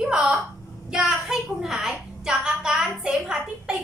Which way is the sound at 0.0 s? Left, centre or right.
Centre.